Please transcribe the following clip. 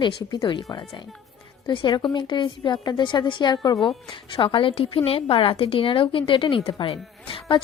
Recipe তৈরি করা যায়। তো সেরকমই একটা রেসিপি আপনাদের সাথে শেয়ার করব। সকালে টিফিনে বা রাতে ডিনারেও কিন্তু এটা নিতে পারেন, বা।